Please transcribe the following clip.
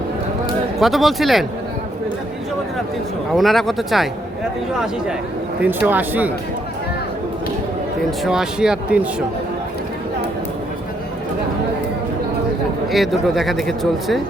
কত বলছিলেন? আর ওনারা কত চায়? 380 চায়। 380, 380 আর 300। এ দুটো দেখা দেখে চলছে।